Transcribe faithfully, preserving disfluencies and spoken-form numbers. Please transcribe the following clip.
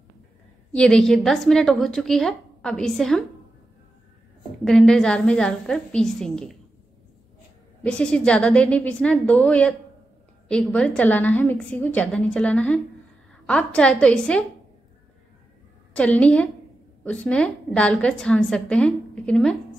ये देखिए दस मिनट हो चुकी है। अब इसे हम ग्राइंडर जार में डालकर पीसेंगे। वैसे इसे ज़्यादा देर नहीं पीसना है, दो या एक बार चलाना है मिक्सी को, ज़्यादा नहीं चलाना है। आप चाहे तो इसे चलनी है उसमें डालकर छान सकते हैं, लेकिन मैं।